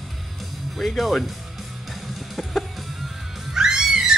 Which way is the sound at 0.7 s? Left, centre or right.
Centre.